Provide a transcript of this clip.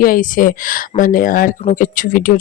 আইছে, মানে আর কোনো কিছু ভিডিও।